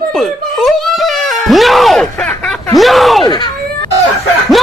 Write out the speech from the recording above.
No! No!